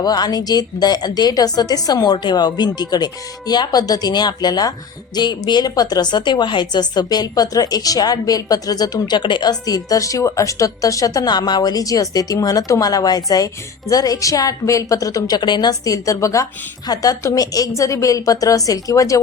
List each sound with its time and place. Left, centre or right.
0.0 s a woman's voice: left
9.5 s a woman's voice: left